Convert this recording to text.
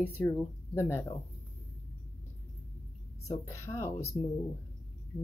Through the meadow. So cows moo.